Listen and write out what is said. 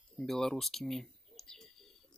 Белорусскими.